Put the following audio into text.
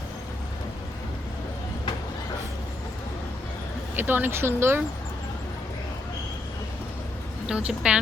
এটা অনেক সুন্দর। এটা হচ্ছে প্যান্ট।